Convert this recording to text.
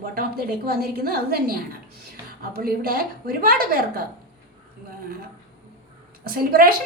Bottom of the deck വന്നിരിക്കുന്നത് അത് തന്നെയാണ്. അപ്പോൾ ഇവിടെ ഒരുപാട് പേർക്ക് സെലിബ്രേഷൻ.